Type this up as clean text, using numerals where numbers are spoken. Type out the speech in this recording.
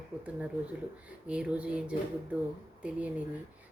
పోతున్న రోజులు, ఏ రోజు ఏం జరుగుద్దో తెలియనిది.